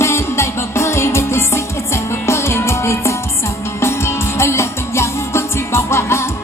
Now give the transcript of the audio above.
ได้บ่เคยเฮ็ดให้เสียใจบ่เคยเฮ็ดให้เจ็บซ้ำและเป็นอย่างคนที่บอกว่า